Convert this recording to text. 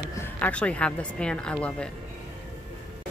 I actually have this pan. I love it.